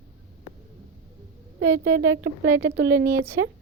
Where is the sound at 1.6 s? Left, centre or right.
Right.